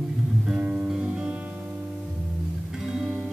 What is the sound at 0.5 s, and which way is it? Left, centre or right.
Music, centre.